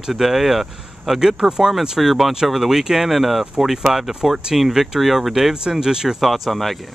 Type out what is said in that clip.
Today, a good performance for your bunch over the weekend and a 45-14 victory over Davidson. Just your thoughts on that game.